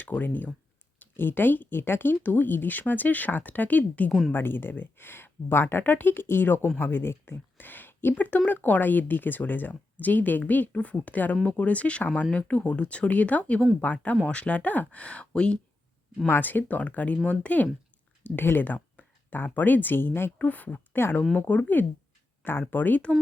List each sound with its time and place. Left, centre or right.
0.0 s speech: left
4.3 s speech: left; by 15.5 s centre
16.2 s speech: left
18.2 s a sound: left
19.5 s speech: left